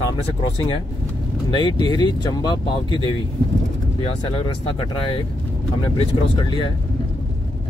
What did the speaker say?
सामने से क्रॉसिंग है, नई टिहरी चंबा पावकी देवी। तो यहाँ से अलग रास्ता कट रहा है एक, हमने ब्रिज क्रॉस कर लिया है।